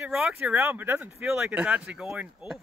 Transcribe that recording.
It rocks you around, but doesn't feel like it's actually going over.